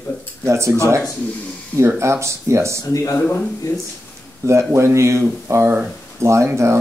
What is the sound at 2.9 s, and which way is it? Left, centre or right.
Speech, left.